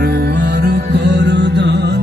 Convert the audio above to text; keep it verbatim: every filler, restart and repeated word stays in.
আরো করো দান।